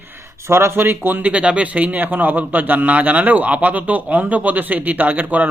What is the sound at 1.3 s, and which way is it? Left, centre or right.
Speech, right.